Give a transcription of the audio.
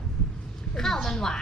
ข้าวมันหวาน